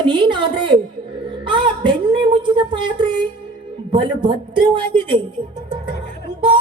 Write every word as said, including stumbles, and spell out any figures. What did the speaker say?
ನೀನಾದ್ರೆ ಆ ಬೆಣ್ಣೆ ಮುಚ್ಚಿದ ಪಾತ್ರೆ ಬಲು ಭದ್ರವಾಗಿದೆ.